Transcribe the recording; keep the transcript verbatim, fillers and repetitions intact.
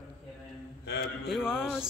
Happy. It was.